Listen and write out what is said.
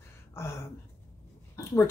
We're